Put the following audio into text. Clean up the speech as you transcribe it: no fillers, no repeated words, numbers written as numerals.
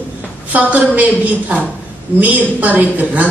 फक्र में भी था मीर पर एक रंग।